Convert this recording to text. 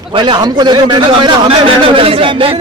पहले हमको दे दो, क्योंकि हमको।